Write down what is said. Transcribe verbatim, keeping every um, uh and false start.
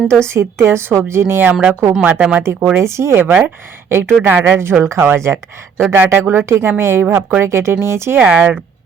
তো শীতের সবজি নিয়ে আমরা খুব মাতামাতি করেছি, এবার একটু ডাঁটার ঝোল খাওয়া যাক। তো ডাঁটাগুলো ঠিক আমি এই ভাব করে কেটে নিয়েছি আর।